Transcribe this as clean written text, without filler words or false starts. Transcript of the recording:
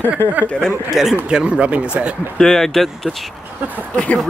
Get him rubbing his head. Yeah, get.